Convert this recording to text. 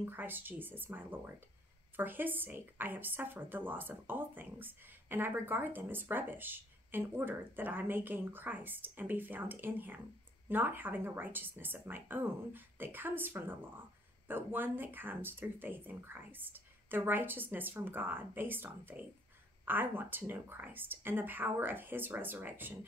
Christ Jesus my Lord. For his sake I have suffered the loss of all things, and I regard them as rubbish, in order that I may gain Christ and be found in him, not having a righteousness of my own that comes from the law, but one that comes through faith in Christ, the righteousness from God based on faith. I want to know Christ and the power of his resurrection.